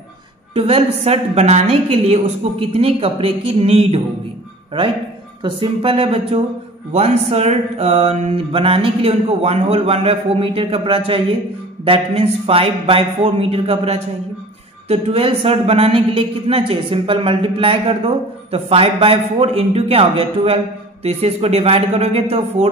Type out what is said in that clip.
12 shirt बनाने के लिए उसको कितने कपड़े की नीड होगी, राइट। तो सिंपल है बच्चों, वन शर्ट बनाने के लिए उनको 1 whole 1/4 metre कपड़ा चाहिए, that means 5/4 metre कपड़ा चाहिए। तो 12 शर्ट बनाने के लिए कितना चाहिए, सिंपल मल्टीप्लाई कर दो तो 5/4 इंटू क्या हो गया 12, तो इसे इसको डिवाइड करोगे तो 4।